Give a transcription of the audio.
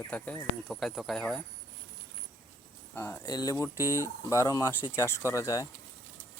থাকে এবং থোকায় থোকায় হয়। এই লেবুটি 12 মাসই চাষ করা যায়।